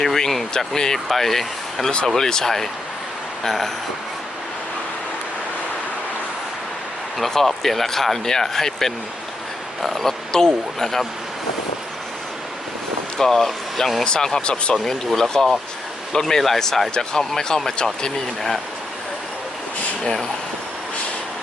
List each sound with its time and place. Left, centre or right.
0.0 s speech: centre
7.2 s speech: centre
13.1 s speech: centre
14.0 s speech: left
14.8 s speech: centre